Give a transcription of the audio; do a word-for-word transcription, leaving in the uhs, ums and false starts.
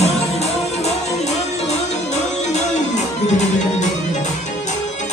Vay vay vay vay vay vay.